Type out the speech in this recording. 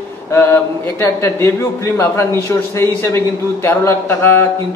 এটা একটা debut film Afran নিশোর, সেই হিসেবে কিন্তু 13 লাখ টাকা কিন্তু।